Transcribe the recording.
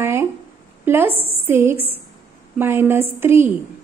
Plus 6 minus 3.